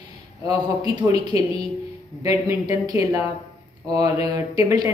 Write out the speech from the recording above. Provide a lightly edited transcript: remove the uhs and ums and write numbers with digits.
Hockey थोड़ी खेली, badminton खेला और टेबल।